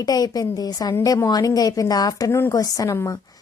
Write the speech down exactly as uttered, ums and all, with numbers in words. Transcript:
అయిపోయింది, Sunday morning అయిపోయింది, ఆఫ్టర్నూన్కి వస్తానమ్మా.